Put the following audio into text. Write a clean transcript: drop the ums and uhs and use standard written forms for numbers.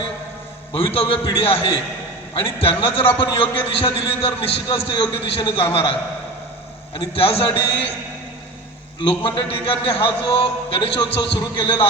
भवितव्य पिढी आहे आणि त्यांना जर आपण योग्य दिशा दिली तर निश्चितच ते योग्य दिशेने जाणार आहे. आणि त्यासाठी लोकमान्य टिळकांनी हा जो गणेशोत्सव सुरू केलेला.